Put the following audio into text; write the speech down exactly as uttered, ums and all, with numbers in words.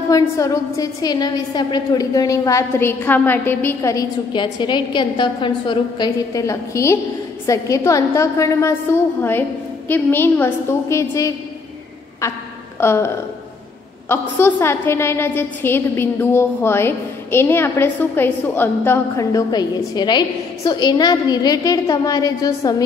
અંતઃખંડ સ્વરૂપ જે છે એના વિશે આપણે થોડી ઘણી વાત રેખા માટે બી કરી ચૂક્યા છે, રાઈટ, કે અંતઃખંડ સ્વરૂપ કઈ રીતે લખી શકીએ. તો અંતઃખંડમાં શું હોય કે મેઇન વસ્તુ કે જે અક્ષો સાથેના એના જે છેદ બિંદુઓ હોય એને આપણે શું કહીશું? અંતઃખંડો કહીએ છીએ, રાઈટ? સો એના રિલેટેડ તમારે જો સમી